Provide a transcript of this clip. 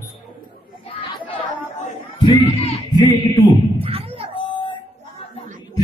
3 3 2.